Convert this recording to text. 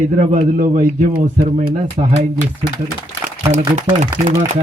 హైదరాబాద్లో వైద్యం అవసరమైన సహాయం చేస్తుంటారు. చాలా గొప్ప సేవా.